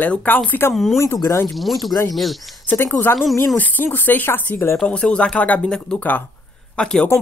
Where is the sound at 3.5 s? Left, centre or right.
Left.